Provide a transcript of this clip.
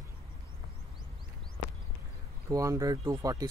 200 240.